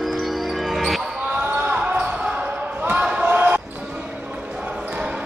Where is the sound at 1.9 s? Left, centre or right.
Right.